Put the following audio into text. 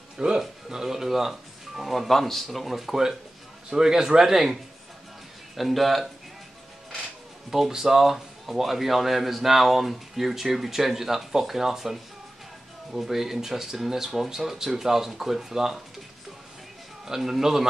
Ugh, no, I don't do that. I want to advance. I don't want to quit. So we're against Reading. And Bulbasaur, or whatever your name is now on YouTube, you change it that fucking often. We'll be interested in this one. So I've got 2,000 quid for that. And another